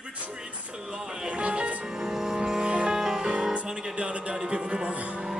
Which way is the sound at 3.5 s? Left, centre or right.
Right.